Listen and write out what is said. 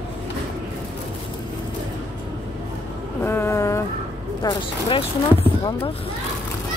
Daar is de prijs vanaf. Handig.